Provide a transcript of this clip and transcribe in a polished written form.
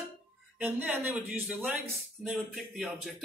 And then they would use their legs and they would pick the object.